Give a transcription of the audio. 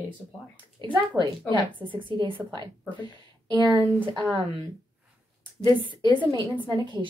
Supply. Exactly. Okay. Yeah, it's a 60-day supply. Perfect. And this is a maintenance medication.